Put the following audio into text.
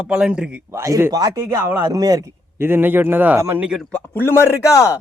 பழன் இருக்கு. வாயில பாக்க அவ்வளவு அருமையா இருக்கு. இது இன்னைக்கு வெட்டினதா? ஆமா, இன்னைக்கு புல்லு மாதிரி இருக்கா?